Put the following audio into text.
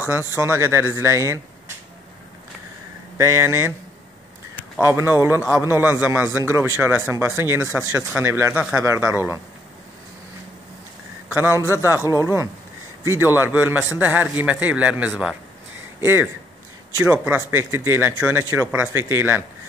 Baxın, sona qədər izləyin. Bəyənin. Abunə olun. Abunə olan zaman zınqırov işarəsini basın. Yeni satışa çıxan evlərdən xəbərdar olun. Kanalımıza daxil olun. Videolar bölməsində hər qiymətə evlərimiz var. Ev Kirov prospekti deyilən, köhnə Kirov prospekti deyilən.